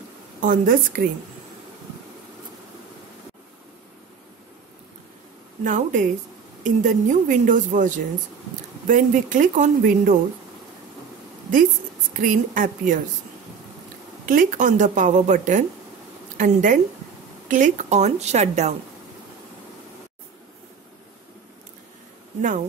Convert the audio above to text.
on the screen. Nowadays, in the new Windows versions, when we click on Windows, this screen appears. Click on the power button and then click on shutdown. Now